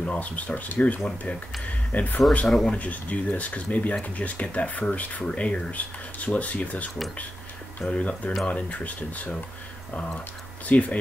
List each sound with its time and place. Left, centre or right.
0.0 s speech: left
2.4 s speech: centre
2.7 s speech: left
10.7 s speech: left